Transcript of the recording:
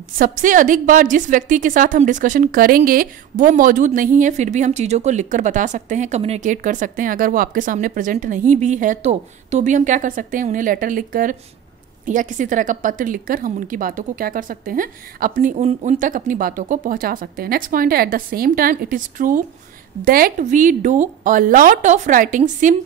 सबसे अधिक बार जिस व्यक्ति के साथ हम डिस्कशन करेंगे वो मौजूद नहीं है, फिर भी हम चीज़ों को लिखकर बता सकते हैं, कम्युनिकेट कर सकते हैं। अगर वो आपके सामने प्रेजेंट नहीं भी है तो भी हम क्या कर सकते हैं, उन्हें लेटर लिखकर या किसी तरह का पत्र लिखकर हम उनकी बातों को क्या कर सकते हैं, अपनी उन तक अपनी बातों को पहुंचा सकते हैं। नेक्स्ट पॉइंट है, at the same time it is true that we do a lot of writing.